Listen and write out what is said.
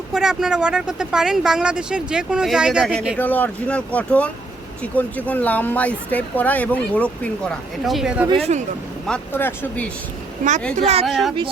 করে আপনারা অর্ডার করতে পারেন বাংলাদেশের যে কোনো জায়গা থেকে। এটা হলো অরিজিনাল কটন, চিকন চিকন লম্বা স্টেপ করা এবং গোলক পিন করা। এটাও পেয়ে যাবেন খুবই সুন্দর, মাত্র 120। মাত্র 120।